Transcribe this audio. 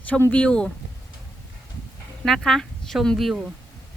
ชมวิว นะคะ ชมวิว